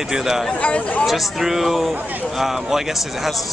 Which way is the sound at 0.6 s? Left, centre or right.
Left.